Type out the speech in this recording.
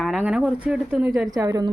ഞാനങ്ങനെ കുറച്ച് എടുത്തെന്ന് വിചാരിച്ച് അവരൊന്നും.